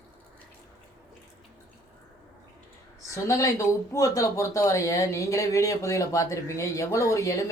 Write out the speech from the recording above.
சொந்தங்களை, இந்த உப்பு வத்தலை பொறுத்தவரைய நீங்களே வீடியோ பதிவில் பார்த்துருப்பீங்க, எவ்வளோ ஒரு எளிமை.